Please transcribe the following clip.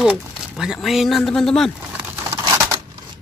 Banyak mainan teman-teman.